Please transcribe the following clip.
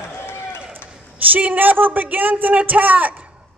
She never begins an attack.